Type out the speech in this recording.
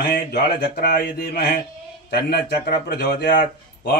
ज्वालचक्राय धीमहि तन्न चक्र प्रचोदयात्। ओम।